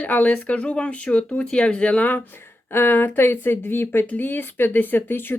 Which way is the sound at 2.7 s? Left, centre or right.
Left.